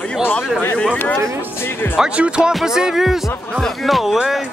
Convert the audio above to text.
Are you Robin from Saviors? Aren't you Twan from Saviors? No way.